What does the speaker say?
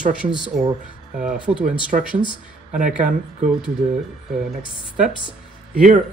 Instructions or photo instructions, and I can go to the next steps. Here.